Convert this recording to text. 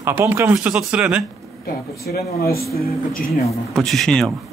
A pompka mówisz, to jest od syreny? Tak, od syreny ona jest podciśnieniowa. Podciśnieniowa.